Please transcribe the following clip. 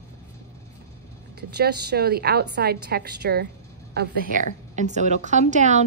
To just show the outside texture of the hair. And so it'll come down.